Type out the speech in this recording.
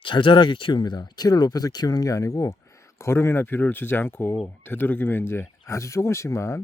잘 자라게 키웁니다. 키를 높여서 키우는 게 아니고 거름이나 비료를 주지 않고 되도록이면 이제 아주 조금씩만.